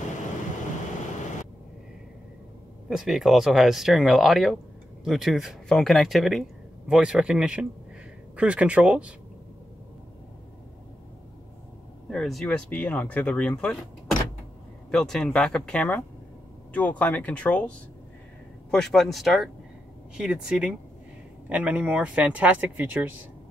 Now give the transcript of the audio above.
This vehicle also has steering wheel audio, Bluetooth phone connectivity, voice recognition, cruise controls. There is USB and auxiliary input, built-in backup camera, dual climate controls, push button start, heated seating, and many more fantastic features.